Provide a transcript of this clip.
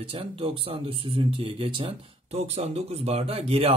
Geçen 90 da süzüntüye geçen 99 bardağı geri.